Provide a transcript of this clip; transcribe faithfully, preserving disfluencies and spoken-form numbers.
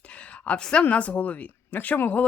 А все в нас в голові. Якщо ми в голові